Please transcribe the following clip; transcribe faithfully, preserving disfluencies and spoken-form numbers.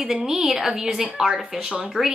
The need of using artificial ingredients.